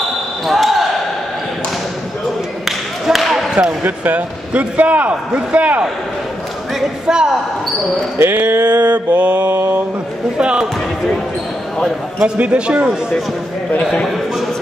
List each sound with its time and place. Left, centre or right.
0.5 s basketball bounce: centre
3.1 s basketball bounce: centre
3.8 s a man's voice: right
7.1 s speech: centre
8.3 s mantra: right
9.6 s mantra: right
10.3 s speech: centre
12.4 s a man's voice: right